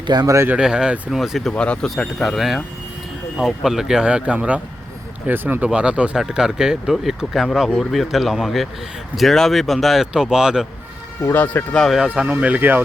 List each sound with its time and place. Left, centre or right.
0.1 s speech: right
0.6 s speech: centre
1.5 s speech: centre
11.2 s speech: left
11.7 s speech: centre
11.9 s speech: centre